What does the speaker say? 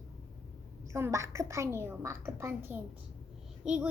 이건 마크판이에요. 마크판 TNT. 그리고